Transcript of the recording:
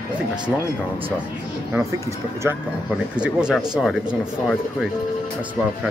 I think that's Linedancer, and I think he's put the jackpot up on it because it was outside. It was on a £5. That's Wild.